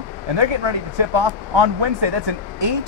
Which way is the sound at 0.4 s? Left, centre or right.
Right.